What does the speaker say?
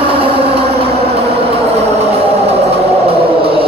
(no speech)